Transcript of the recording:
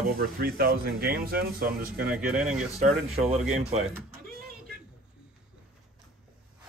Over 3,000 games in, so I'm just gonna get in and get started and show a little gameplay.